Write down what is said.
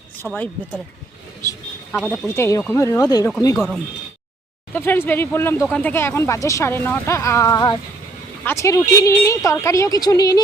সবাই ভেতরে। আমাদের পুরীতে এরকমই রোদ, এরকমই গরম। তো ফ্রেন্ডস, বেরিয়ে পড়লাম দোকান থেকে। এখন বাজে 9:30। আর আজকে রুটি নিয়ে নিই, তরকারিও কিছু নিয়ে নিই।